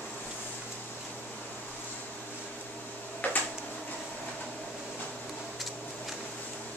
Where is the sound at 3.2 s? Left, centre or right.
Left.